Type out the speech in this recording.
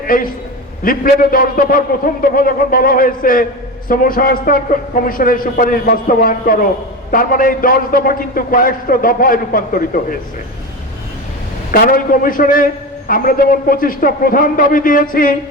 এই লিফলেটে 10 দফার প্রথম দফা যখন বলা হয়েছে শ্রমসংস্থান কমিশনের সুপারিশ বাস্তবায়ন করো, তার মানে এই 10 দফা কিন্তু কয়েকশো দফায় রূপান্তরিত হয়েছে। কারণ ওই কমিশনে আমরা যেমন 25টা প্রধান দাবি দিয়েছি,